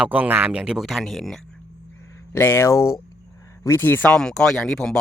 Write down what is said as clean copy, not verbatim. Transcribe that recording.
ก็งามอย่างที่พวกท่านเห็นเนี่ย แล้ว วิธีซ่อมก็อย่างที่ผมบอก